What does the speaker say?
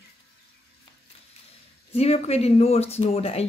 Zien we ook weer die Noordnode. En